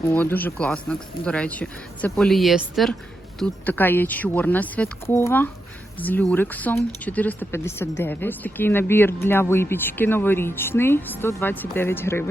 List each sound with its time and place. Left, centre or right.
0.1 s speech: centre